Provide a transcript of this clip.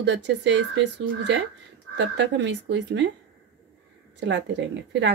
दूध अच्छे से इस पर सूख जाए तब तक हम इसको इसमें चलाते रहेंगे। फिर।